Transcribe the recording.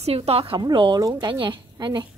Siêu to khổng lồ luôn cả nhà. Đây nè.